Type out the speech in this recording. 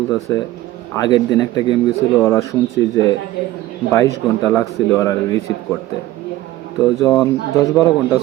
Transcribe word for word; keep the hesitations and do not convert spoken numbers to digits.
চলতেছে। আগের দিন একটা গেম গেছিলো, ওরা শুনছি যে বাইশ ঘন্টা লাগছিল ওরা রিসিভ করতে। তো যখন দশ বারো ঘন্টা।